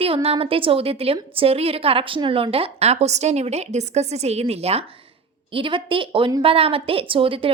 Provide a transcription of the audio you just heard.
ഒന്നാമത്തെ ചോദ്യത്തിലും ചെറിയൊരു കറക്ഷൻ ഉള്ളതുകൊണ്ട് ആ ക്വസ്റ്റ്യൻ ഇവിടെ ഡിസ്കസ് ചെയ്യുന്നില്ല. 29-ാമത്തെ ചോദ്യത്തിൽ.